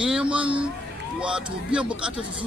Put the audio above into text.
Neman wato biyan buƙatar su.